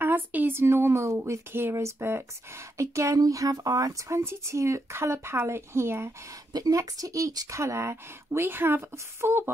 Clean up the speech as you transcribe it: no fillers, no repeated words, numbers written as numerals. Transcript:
As is normal with Kiira's books, again we have our 22 colour palette here, but next to each colour we have 4